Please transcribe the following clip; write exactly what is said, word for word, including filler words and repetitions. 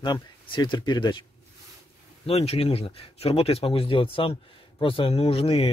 Нам селектор передач. Но ничего не нужно. Всю работу я смогу сделать сам. Просто нужны.